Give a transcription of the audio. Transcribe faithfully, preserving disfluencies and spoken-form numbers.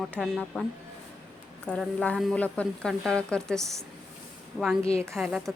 मोठ्यांना पण, कारण लहान मुलं पण कंटाळा करतेस वांगी आहे खायला तर.